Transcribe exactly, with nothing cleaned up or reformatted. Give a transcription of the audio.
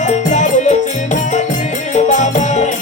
జాబులొచ్చినాయి బామ.